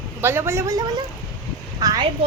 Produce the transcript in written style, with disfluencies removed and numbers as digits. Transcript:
বলো বলো বলো বলো। হাই।